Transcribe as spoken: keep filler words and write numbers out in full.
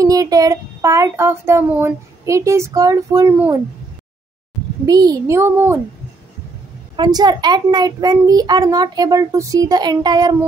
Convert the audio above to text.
Illuminated part of the moon, it is called full moon. B. New moon. Answer. At night when we are not able to see the entire moon.